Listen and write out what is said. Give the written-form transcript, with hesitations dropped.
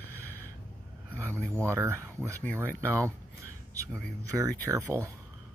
I don't have any water with me right now, so I'm going to be very careful.